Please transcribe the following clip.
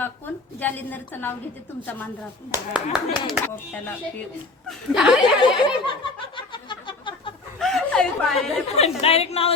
राखून जालिंदरचं नाव घेते, तुमचा मान राखून. पोपटाला डायरेक्ट नाव.